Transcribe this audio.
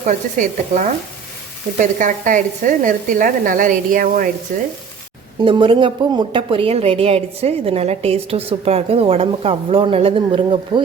குறைச்சி சேர்த்துக்கலாம். இப்போ இது கரெக்டாக ஆகிடுச்சு. நிறுத்திலாம். இது நல்லா ரெடியாகவும் ஆகிடுச்சு. இந்த முருங்கைப்பூ முட்டை பொரியல் ரெடி ஆகிடுச்சு. இது நல்லா டேஸ்ட்டும் சூப்பராக இருக்குது. இது உடம்புக்கு அவ்வளோ நல்லது முருங்கைப்பூ.